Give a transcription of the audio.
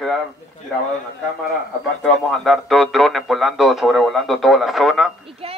Quedar grabado en la cámara. Aparte vamos a andar dos drones volando, sobrevolando toda la zona.